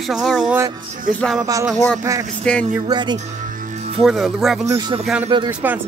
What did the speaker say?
Shahar, Islamabad, Lahore, Pakistan. You ready for the revolution of accountability, responsibility?